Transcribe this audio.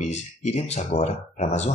Iremos agora para mais uma.